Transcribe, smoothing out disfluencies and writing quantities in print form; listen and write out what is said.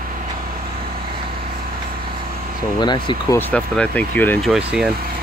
So when I see cool stuff that I think you would enjoy seeing,